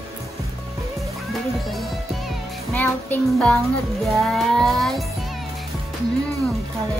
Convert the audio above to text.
Jadi gitu aja. Melting banget guys. Kalian.